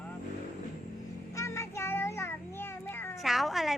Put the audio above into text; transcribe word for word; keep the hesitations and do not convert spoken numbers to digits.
ถ้ามาเช้าแล้วหลับเนี่ยไม่เอา เช้าอะไร